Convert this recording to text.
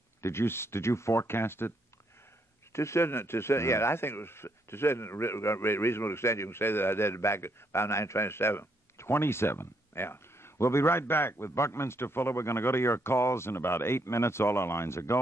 Did you forecast it? To certain, yeah, I think it was to a certain reasonable extent you can say that I did it back about 1927. 27. Yeah. We'll be right back with Buckminster Fuller. We're going to go to your calls in about 8 minutes. All our lines are going.